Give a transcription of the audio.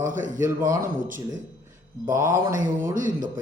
இயல்பான மூச்சிலே பாவனையோடு இந்த.